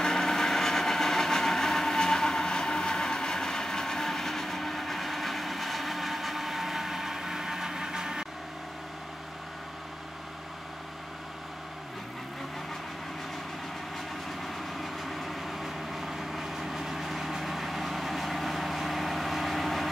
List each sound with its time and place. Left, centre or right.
0.0 s vehicle: centre
14.4 s vehicle: centre